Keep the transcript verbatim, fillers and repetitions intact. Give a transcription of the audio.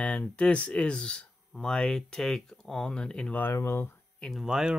And this is my take on an environmental environment.